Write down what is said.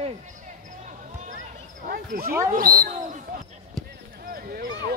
Ai,